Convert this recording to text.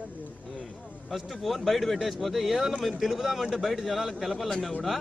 First phone బయట పెట్టేసిపోతే ఏదన్నా మేము తెలుపుదామంటే బయట జనాలకు తెలపాలన్నా కూడా.